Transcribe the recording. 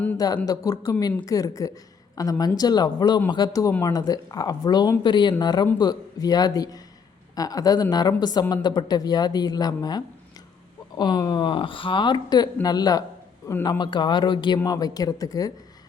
அந்த குர்குமின்க்கு இருக்குது. அந்த மஞ்சள் அவ்வளோ மகத்துவமானது. அவ்வளோ பெரிய நரம்பு வியாதி, அதாவது நரம்பு சம்மந்தப்பட்ட வியாதி இல்லாமல் ஹார்ட்டு நல்லா நமக்கு ஆரோக்கியமாக வைக்கிறதுக்கு.